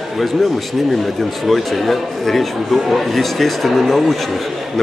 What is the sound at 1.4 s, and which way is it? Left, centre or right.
A man's voice, centre.